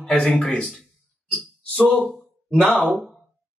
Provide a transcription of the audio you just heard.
has increased. So now